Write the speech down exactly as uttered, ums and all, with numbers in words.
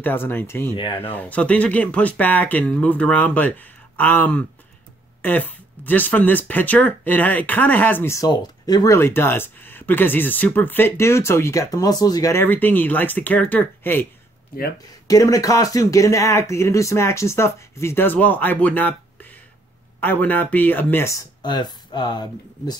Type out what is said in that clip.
thousand nineteen. Yeah, I know. So things are getting pushed back and moved around, but um, if just from this picture, it, ha- it kind of has me sold. It really does. Because he's a super fit dude, so you got the muscles, you got everything. He likes the character. Hey, Yep. get him in a costume, get him to act, get him to do some action stuff. If he does well, I would not, I would not be amiss if uh, Mister